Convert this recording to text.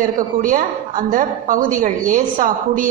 இருக்கக்கூடிய அந்த பகுதிகள், ஏசா குடி.